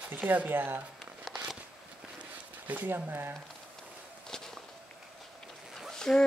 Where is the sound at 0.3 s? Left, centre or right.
Right.